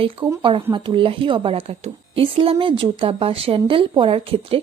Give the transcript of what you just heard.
আলাইকুম ওয়া রাহমাতুল্লাহি ওয়া বারাকাতু। ইসলামে জুতা বা স্যান্ডেল পরার ক্ষেত্রে